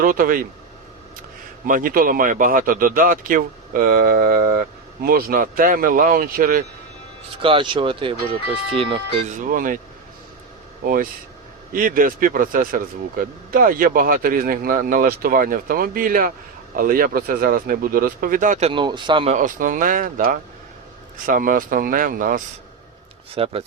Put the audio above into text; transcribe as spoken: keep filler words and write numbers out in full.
Бездротовий. Магнітола має багато додатків, е- можна теми, лаунчери скачувати, боже, постійно хтось дзвонить. Ось. І D S P процесор звука. Да, є багато різних налаштувань автомобіля, але я про це зараз не буду розповідати. Ну, саме основне, да, саме основне в нас все працює.